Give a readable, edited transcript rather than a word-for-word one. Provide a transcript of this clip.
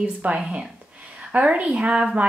By hand. I already have my